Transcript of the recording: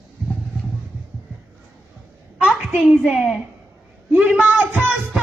Akdeniz'e 26 Ağustos.